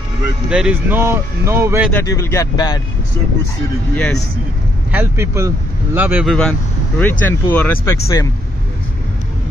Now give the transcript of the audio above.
Very good. There is no way that you will get bad. So good city. Good, Yes. Good city. Help people, love everyone, rich and poor, respect same. Yes.